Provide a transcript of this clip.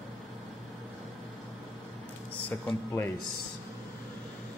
Second place.